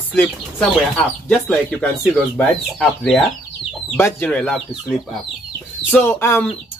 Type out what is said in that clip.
Sleep somewhere up, just like you can see those birds up there. Birds generally love to sleep up. So.